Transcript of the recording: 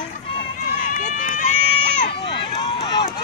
Get through there!